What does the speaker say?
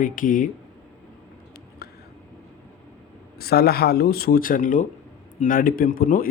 సలహాలు, సూచనలు, నడిపింపును.